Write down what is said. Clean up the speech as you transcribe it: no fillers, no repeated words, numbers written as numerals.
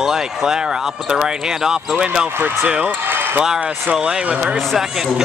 Clara up with the right hand off the window for two. Clara Soleil with her second.